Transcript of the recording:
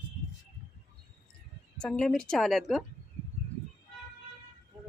चांगल्या मिरच्या आल्यात ग.